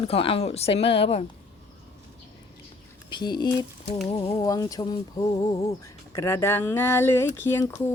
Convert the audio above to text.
ของอัลไซเมอร์ป่ะ พีชพวงชมพู กระดังงาเลื้อยเคียงคู